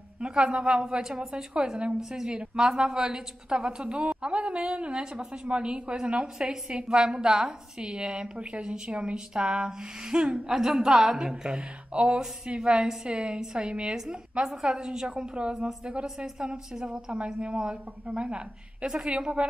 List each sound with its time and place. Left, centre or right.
0.2 s a woman's voice: centre
10.5 s a woman's voice: centre; by 13.9 s right
13.9 s a woman's voice: centre